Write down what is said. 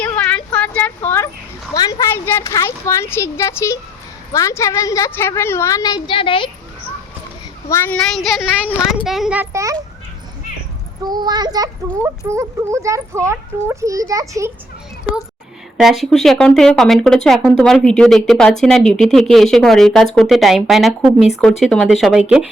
1 4 za 4, 1 5 za 5, 1 6 za 6, 1 7 za 7, 1 8 za 8, 1 9 za 9, 1 10 za 10, 2 1 za 2, 2 2 za 4, 2 3 za 6, 2। রাশি খুশি account থেকে comment করেছো, এখন তোমার video দেখতে পাচ্ছি না, ডিউটি থেকে এসে ঘরের কাজ করতে টাইম পাই না, খুব মিস করছি তোমাদের সবাইকে।